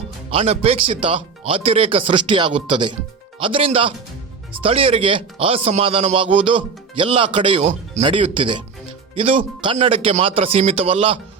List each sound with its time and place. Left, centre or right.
0.3 s speech: centre